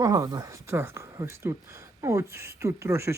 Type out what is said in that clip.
Погано. Так, ось тут. Ну, ось тут трошечки.